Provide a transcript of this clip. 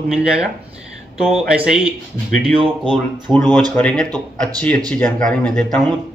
मिल जाएगा। तो ऐसे ही वीडियो को फुल वॉच करेंगे तो अच्छी अच्छी जानकारी मैं देता हूँ।